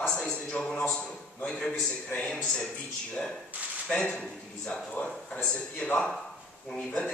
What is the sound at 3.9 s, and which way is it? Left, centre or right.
Speech, centre.